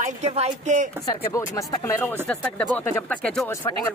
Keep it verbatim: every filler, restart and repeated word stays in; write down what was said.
Five के five के। Sir के बोझ मस्तक में रोज दस्तक दबो तो जब तक के जोश फटेंगे।